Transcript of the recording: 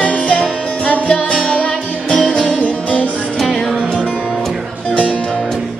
I've done all I can do in this town.